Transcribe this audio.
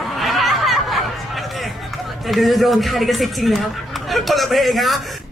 แต่ดูจะโดนค่าลิขสิทธิ์จริงแล้ว คนละเพลงฮะ